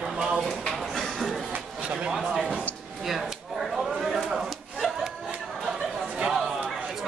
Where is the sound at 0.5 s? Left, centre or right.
Centre.